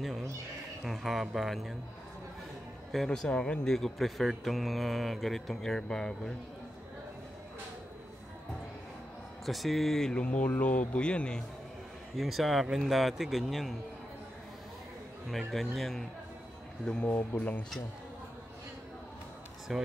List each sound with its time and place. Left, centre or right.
0.8 s speech: centre
3.1 s speech: centre
9.5 s speech: centre
10.2 s speech: left
12.2 s speech: centre
15.2 s speech: centre
16.8 s speech: centre
19.7 s speech: centre